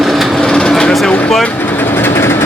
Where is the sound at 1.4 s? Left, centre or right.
Left.